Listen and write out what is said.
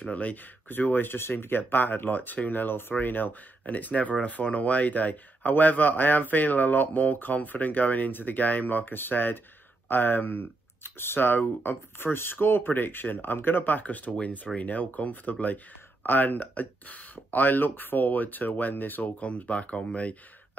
Because we always just seem to get battered like 2-0 or 3-0, and it's never a fun away day. However, I am feeling a lot more confident going into the game, like I said. So for a score prediction, I'm going to back us to win 3-0 comfortably. And I look forward to when this all comes back on me.